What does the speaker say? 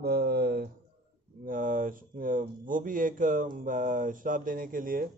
वो भी एक श्राप देने के लिए।